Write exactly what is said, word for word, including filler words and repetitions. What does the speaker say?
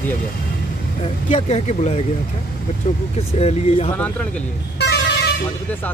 दिया गया। क्या कह के बुलाया गया था बच्चों को, किस लिए यहाँ? स्थानांतरण के लिए मध्य प्रदेश।